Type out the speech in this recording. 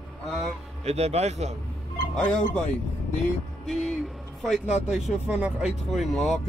Het hy bygehou? Hy hou by. Die feit dat hy so vinnig uitgooi maak.